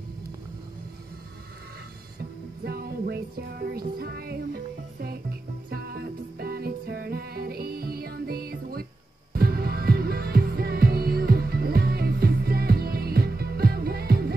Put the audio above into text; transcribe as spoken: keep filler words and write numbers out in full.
Don't waste your time. Tick tock, spend eternity on these. Someone might say you life is deadly, but when.